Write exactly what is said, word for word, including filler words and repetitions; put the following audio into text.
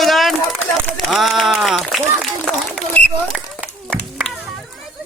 গান। হ্যাঁ।